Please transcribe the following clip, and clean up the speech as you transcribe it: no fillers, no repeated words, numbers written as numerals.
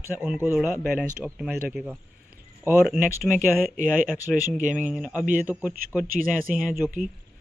हैं उनको थोड़ा बैलेंस्ड ऑप्टिमाइज रखेगा। और नेक्स्ट में क्या है, AI acceleration gaming engine. अब ये तो कुछ कुछ चीज़ें ऐसी हैं जो कि